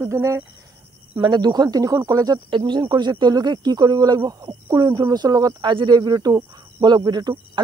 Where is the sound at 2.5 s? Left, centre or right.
Right.